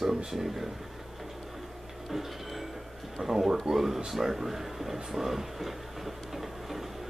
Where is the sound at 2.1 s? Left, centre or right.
Centre.